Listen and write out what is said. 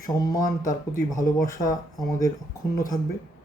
সম্মান, তার প্রতি ভালোবাসা আমাদের অক্ষুণ্ণ থাকবে।